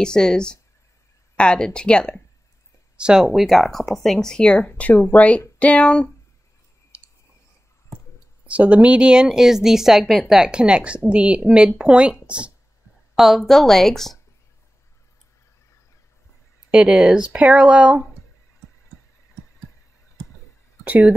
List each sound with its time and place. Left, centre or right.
0.0 s speech: centre
3.0 s speech: centre
3.3 s speech: centre
6.9 s a sound: right
8.5 s speech: centre
16.7 s speech: centre
20.8 s speech: centre